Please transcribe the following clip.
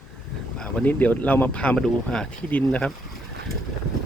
วันนี้เดี๋ยวเรามาพามาดูที่ดินนะครับ